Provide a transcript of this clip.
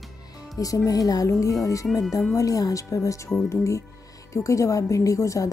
इसे मैं हिला लूँगी और इसे मैं दम वाली आंच पर बस छोड़ दूँगी, क्योंकि जब आप भिंडी को ज़्यादा